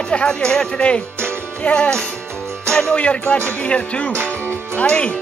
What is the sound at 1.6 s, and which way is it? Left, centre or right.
Speech, left.